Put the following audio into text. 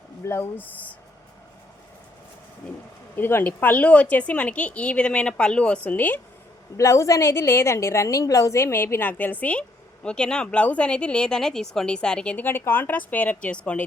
Blouse ఇదిగోండి, పళ్ళు వచ్చేసి మనకి ఈ విధమైన పళ్ళు వస్తుంది. బ్లౌజ్ అనేది లేదండి, రన్నింగ్ బ్లౌజే మేబీ నాకు తెలిసి. ఓకేనా? బ్లౌజ్ అనేది లేదనే తీసుకోండి ఈ సారీకి, ఎందుకంటే contrast pair up చేసుకోండి.